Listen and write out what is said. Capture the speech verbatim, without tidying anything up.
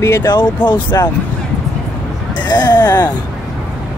Be at the old post office. Uh.